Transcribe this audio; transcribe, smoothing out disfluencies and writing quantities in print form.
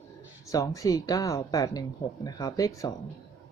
249816 นะครับ เลข 2